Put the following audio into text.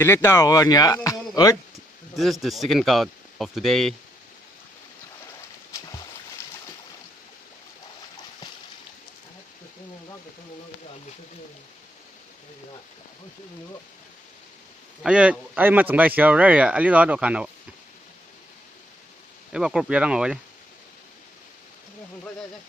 Delete da nya. Oi, this is the second cut of today. Aye, ai ma tsüngbai share ya, ali do do khana. Eba crop ya rang wa.